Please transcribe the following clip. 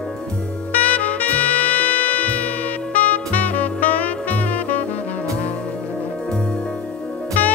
(no speech)